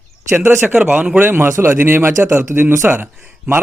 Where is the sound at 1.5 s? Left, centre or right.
Right.